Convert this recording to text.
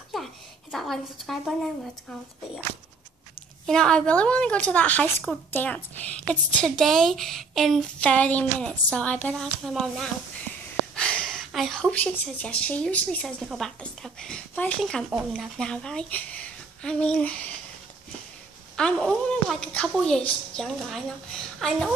Yeah, hit that like and subscribe button and let's go on with the video. You know, I really want to go to that high school dance. It's today in 30 minutes, so I better ask my mom now. I hope she says yes. She usually says no about this stuff, but I think I'm old enough now, right? I mean, I'm only like a couple years younger. I know.